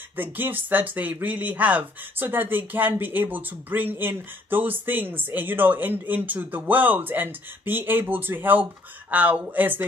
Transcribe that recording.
The gifts that they really have, so that they can be able to bring in those things, you know, into the world and be able to help as they.